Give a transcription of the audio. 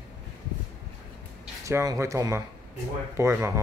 这样会痛吗？不会。不会吗？